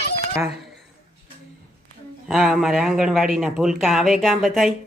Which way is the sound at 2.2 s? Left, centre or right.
Centre.